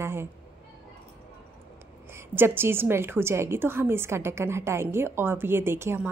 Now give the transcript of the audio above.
है। जब चीज़ मेल्ट हो जाएगी तो हम इसका ढक्कन हटाएंगे और अब ये देखिए।